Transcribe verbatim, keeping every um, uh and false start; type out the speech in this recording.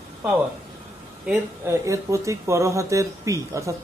পাওয়ার। এর এর প্রতীক বড় হাতের পি, অর্থাৎ।